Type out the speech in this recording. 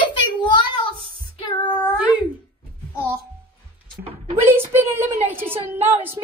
Think one Oscar. You. Oh. Willie's been eliminated, so now it's me.